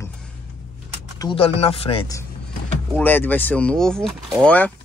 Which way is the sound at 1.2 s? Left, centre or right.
Centre.